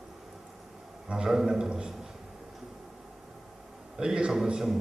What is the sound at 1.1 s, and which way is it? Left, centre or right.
Speech, centre.